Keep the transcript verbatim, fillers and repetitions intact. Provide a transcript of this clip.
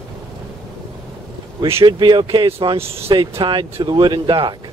We should be okay as long as we stay tied to the wooden dock.